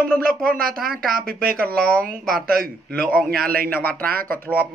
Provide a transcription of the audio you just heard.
សូមរំលឹកផងដែរថា កាលពីពេលកន្លងបាទទៅ លោកអុកញ៉ាឡេងណាវ៉ាត្រាក៏ធ្លាប់